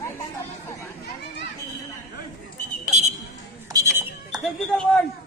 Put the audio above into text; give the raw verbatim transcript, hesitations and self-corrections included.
Technical point.